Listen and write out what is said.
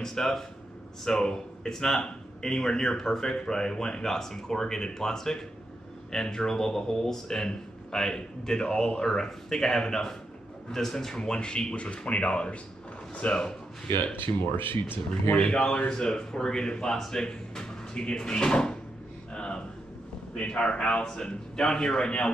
Stuff. So it's not anywhere near perfect, but I went and got some corrugated plastic and drilled all the holes, and I did all, or I think I have enough distance from one sheet, which was $20. So you got two more sheets over here. $20 of corrugated plastic to get me the entire house. And down here right now,